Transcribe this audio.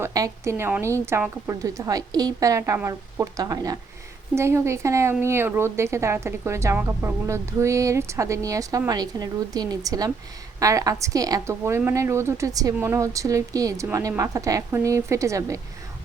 একদিনে অনেক জামা কাপড় ধুতে হয়, এই প্যারাটা আমার পড়তে হয় না। যাই হোক, এখানে আমি রোদ দেখে তাড়াতাড়ি করে জামা কাপড়গুলো ধুয়ে ছাদে নিয়ে আসলাম, আর এখানে রোদ দিয়ে নিচ্ছিলাম। আর আজকে এত পরিমাণে রোদ উঠেছে, মনে হচ্ছিল কি যে মানে মাথাটা এখনই ফেটে যাবে।